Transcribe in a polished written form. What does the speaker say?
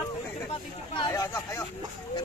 Cepat, cepat. Ayo, sok, ayo.